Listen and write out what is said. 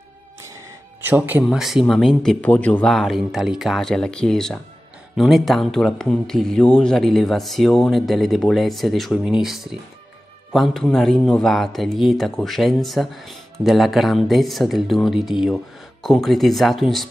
Ciò che massimamente può giovare in tali casi alla Chiesa non è tanto la puntigliosa rilevazione delle debolezze dei suoi ministri, quanto una rinnovata e lieta coscienza della grandezza del dono di Dio, concretizzato in